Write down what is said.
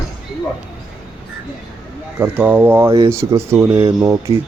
കർത്താവായ യേശു ക്രിസ്തുവിനെ നോക്കി.